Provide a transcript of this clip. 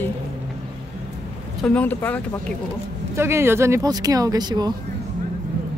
조명도 빨갛게 바뀌고 저기는 여전히 버스킹하고 계시고.